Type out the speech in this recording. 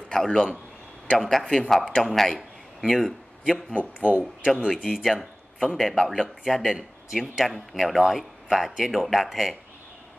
Thảo luận trong các phiên họp trong ngày như giúp mục vụ cho người di dân, vấn đề bạo lực gia đình, chiến tranh, nghèo đói và chế độ đa thê.